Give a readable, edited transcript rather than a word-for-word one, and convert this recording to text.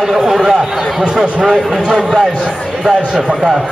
Ура! Ну что ж, мы идем дальше, дальше, пока.